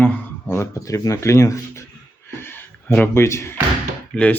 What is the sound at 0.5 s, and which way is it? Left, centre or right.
Speech, left.